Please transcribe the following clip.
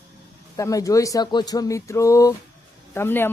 તમે જોઈ શકો છો મિત્રો, તમને.